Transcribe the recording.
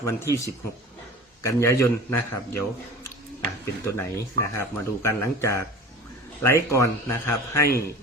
วันที่ 16 กันยายนนะครับ เดี๋ยว เป็นตัวไหนนะครับ มาดูกันหลังจาก ไลฟ์ก่อนนะครับให้